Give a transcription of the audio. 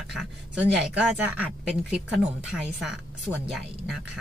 ค่ะ ส่วนใหญ่ก็จะอัดเป็นคลิปขนมไทยซะส่วนใหญ่นะคะ